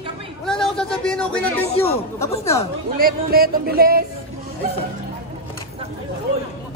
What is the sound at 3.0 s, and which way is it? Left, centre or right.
Music, right.